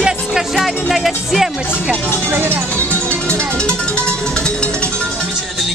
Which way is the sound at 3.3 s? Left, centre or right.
Centre.